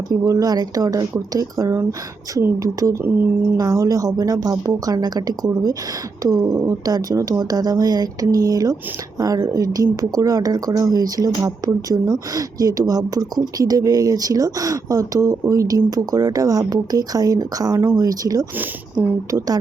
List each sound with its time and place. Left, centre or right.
0.1 s speech: right
18.5 s speech: right